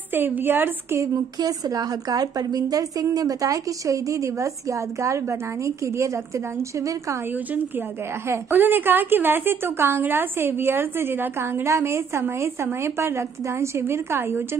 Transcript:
Saviours के मुख्य सलाहकार परविंदर सिंह ने बताया कि शहीदी दिवस यादगार बनाने के लिए रक्तदान शिविर का आयोजन किया गया है। उन्होंने कहा कि वैसे तो कांगड़ा सेवियर्स जिला कांगड़ा में समय समय पर रक्तदान शिविर का आयोजन।